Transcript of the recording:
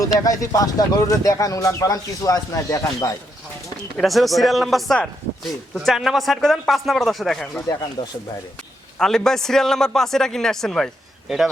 দেখাইছি পাঁচটা গরুর, দেখান উলান পালান কিছু আস নাই, দেখান ভাই। এটা ছিল সিরিয়াল নাম্বার 4। জি। তো 4 নাম্বার সাইড করে দেন, 5 নাম্বার দর্শক দেখান। জি, দেখান দর্শক ভাইরে। আলিফ ভাই, সিরিয়াল নাম্বার 5 এটা কিনে আসছেন ভাই? এটা।